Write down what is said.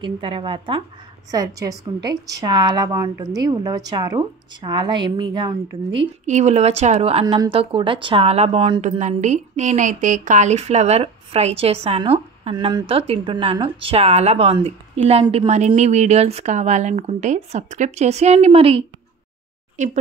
తర్వాత సర్వ్ చేసుకుంటే చాలా బాగుంటుంది. ఉలవచారు చాలా ఎమ్మీగా ఉంటుంది. ఈ ఉలవచారు అన్నంతో కూడా చాలా బాగుంటుందండి. నేనైతే కాలీఫ్లవర్ ఫ్రై చేశాను, అన్నంతో తింటున్నాను, చాలా బాగుంది. ఇలాంటి మరిన్ని వీడియోస్ కావాలనుకుంటే సబ్స్క్రైబ్ చేసేయండి మరి. ఇప్పుడు.